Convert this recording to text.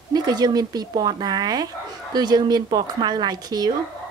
នេះក៏យើងមានពីរពណ៌ដែរ គឺយើងមានពណ៌ខ្មៅ ឡាយខៀវ។